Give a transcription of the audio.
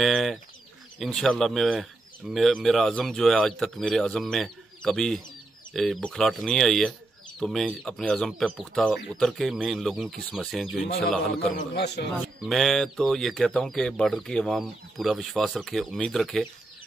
मैं इंशाअल्लाह मेरा अज़म जो है, आज तक मेरे अज़म में कभी बुखलाहट नहीं आई है, तो मैं अपने अज़म पे पुख्ता उतर के मैं इन लोगों की समस्याएं जो इंशाअल्लाह हल करूँगा। मैं तो ये कहता हूँ कि बॉर्डर की अवाम पूरा विश्वास रखे, उम्मीद रखे।